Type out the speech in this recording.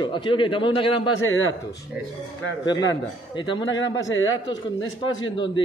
Aquí lo que necesitamos es una gran base de datos. Eso, claro. Fernanda, necesitamos una gran base de datos con un espacio en donde